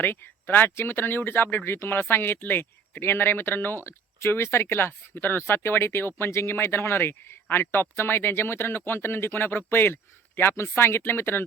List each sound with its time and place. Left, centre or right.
0.0 s speech: left